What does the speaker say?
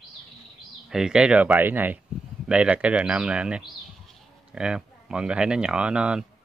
Thì cái R7 này, đây là cái R5 nè anh em. Mọi người thấy nó nhỏ, nó.